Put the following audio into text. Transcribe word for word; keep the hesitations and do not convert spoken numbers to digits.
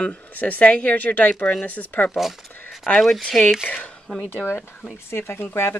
So say here's your diaper and this is purple. I would take, let me do it, let me see if I can grab a